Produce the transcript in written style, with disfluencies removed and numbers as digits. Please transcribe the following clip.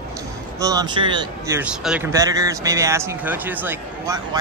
Well, I'm sure there's other competitors maybe asking coaches, like, why